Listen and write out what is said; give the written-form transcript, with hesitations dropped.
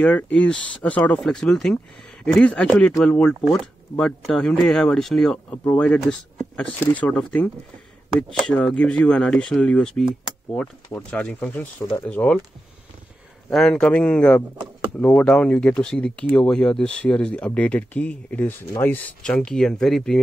Here is a sort of flexible thing. It is actually a 12-volt port, but Hyundai have additionally provided this accessory sort of thing, which gives you an additional USB port for charging functions. So that is all. And coming lower down, you get to see the key over here. This here is the updated key. It is nice, chunky and very premium.